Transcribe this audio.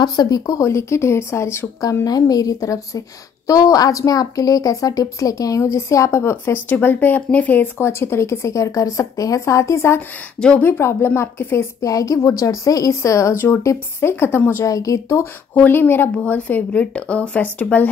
आप सभी को होली की ढेर सारी शुभकामनाएं मेरी तरफ से। तो आज मैं आपके लिए एक ऐसा टिप्स लेके आई हूँ जिससे आप फेस्टिवल पे अपने फेस को अच्छे तरीके से केयर कर सकते हैं। साथ ही साथ जो भी प्रॉब्लम आपके फेस पे आएगी वो जड़ से इस जो टिप्स से ख़त्म हो जाएगी। तो होली मेरा बहुत फेवरेट फेस्टिवल।